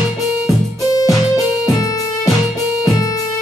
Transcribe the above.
(no speech)